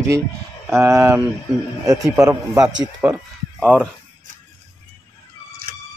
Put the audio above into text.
भी अथी पर बातचीत पर और।